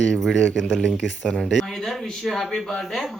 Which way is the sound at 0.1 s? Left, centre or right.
Centre.